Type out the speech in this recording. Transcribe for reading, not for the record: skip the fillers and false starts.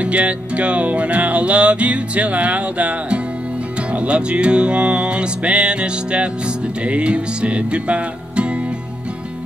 Get-go, and I'll love you till I'll die. I loved you on the Spanish Steps the day we said goodbye.